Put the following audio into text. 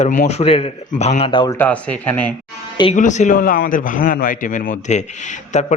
মসুরের ভাঙা ডাউলটা আছে এখানে। এইগুলো ছিল হলো আমাদের ভাঙানো আইটেমের মধ্যে। তারপর।